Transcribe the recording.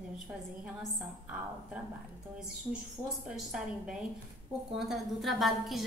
Podemos fazer em relação ao trabalho. Então, existe um esforço para estarem bem por conta do trabalho que